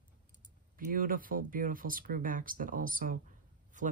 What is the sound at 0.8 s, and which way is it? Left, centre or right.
Speech, right.